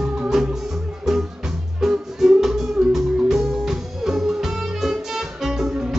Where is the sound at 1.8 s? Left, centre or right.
Centre.